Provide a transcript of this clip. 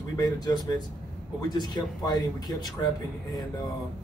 We made adjustments, but we just kept fighting. We kept scrapping, and